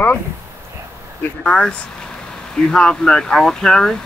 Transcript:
If you guys, you have like our carry.